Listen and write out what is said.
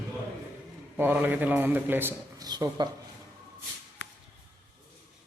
ఓవరాల్గా అయితే ఇలా ఉంది ప్లేస్, సూపర్.